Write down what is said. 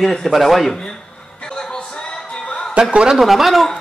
Viene este paraguayo. ¿Están cobrando una mano?